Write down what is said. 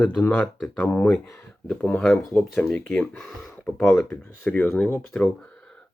Донатьте, там ми допомагаємо хлопцям, які попали під серйозний обстріл.